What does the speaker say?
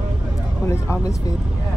When it's August 5th.